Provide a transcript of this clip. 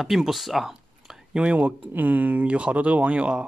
并不是啊，因为我有好多这个网友啊。